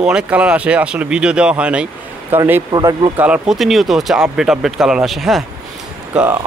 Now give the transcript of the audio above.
অনেক কালার আসে, আসলে ভিডিও দেওয়া হয় নাই, কারণ এই প্রোডাক্টগুলো কালার প্রতিনিয়ত হচ্ছে update update colour আসে। হ্যাঁ।